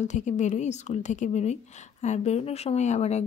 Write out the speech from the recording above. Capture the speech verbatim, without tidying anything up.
থেকে বেরোই, স্কুল থেকে বেরোই। আর বেরোনোর সময় আবার এক।